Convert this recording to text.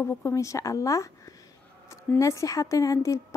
ان شاء الله. الناس اللي حاطين عندي.